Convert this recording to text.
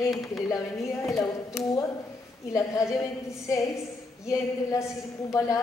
Entre la avenida de la Hortúa y la calle 26 y entre la Circunvalar.